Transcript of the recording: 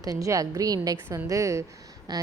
Agri index வந்து.